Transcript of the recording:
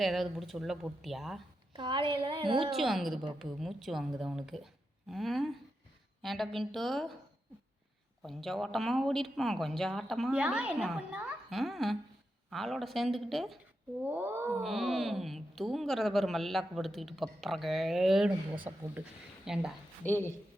ஏதாவது பிடிச்சி உள்ளே போட்டியா? காலையில தான். மூச்சு வாங்குது பாப்பு, மூச்சு வாங்குது அவனுக்கு. ம், ஏன்டா பின்ட்டு, கொஞ்சம் ஓட்டமாக ஓடி இருப்பான், கொஞ்சம் ஆட்டமாக ஏன், என்ன பண்ணா? ஆ, ஆளோட சேர்ந்துக்கிட்டு. ஓ. தூங்குறத பாரு, மல்லாக்கு படுத்துக்கிட்டு பப்பரகேன்னு தோசை போட்டு. ஏன்டா டேய்.